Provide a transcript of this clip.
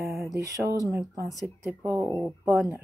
des choses, mais vous pensez peut-être pas aux bonnes.